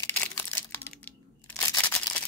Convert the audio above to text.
(no speech)